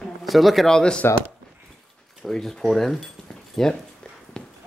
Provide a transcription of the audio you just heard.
So look at all this stuff we just pulled in. Yep.